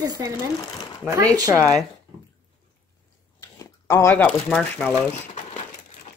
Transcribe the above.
The cinnamon. Let me try. All I got was marshmallows.